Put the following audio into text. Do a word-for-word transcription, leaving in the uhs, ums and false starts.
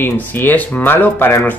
Si es malo para nuestro